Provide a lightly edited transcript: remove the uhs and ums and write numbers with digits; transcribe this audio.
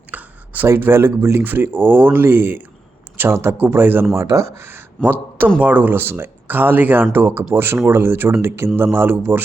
Site వాల్యూకి building free, only చాలా తక్కువ price అనమాట. మొత్తం బాడుగులు వస్తున్నాయి, ఖాళీగా అంటూ ఒక్క పోర్షన్ కూడా లేదు. చూడండి, కింద 4 పోర్షన్.